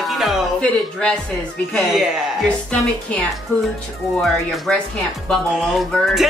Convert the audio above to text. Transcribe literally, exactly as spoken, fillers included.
You know, fitted dresses because yeah. your stomach can't pooch or your breast can't bubble over.